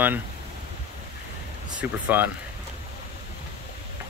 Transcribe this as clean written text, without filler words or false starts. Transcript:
Super fun.